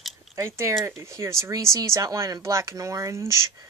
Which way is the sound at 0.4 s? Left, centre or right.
Right.